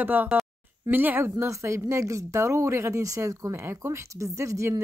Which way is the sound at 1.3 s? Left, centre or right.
Right.